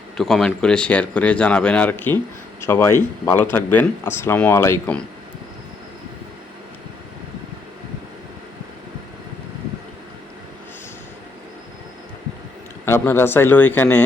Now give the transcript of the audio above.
একটু কমেন্ট করে শেয়ার করে জানাবেন আর কি। সবাই ভালো থাকবেন, আসসালামু আলাইকুম। আর আপনারা চাইলেও এখানে।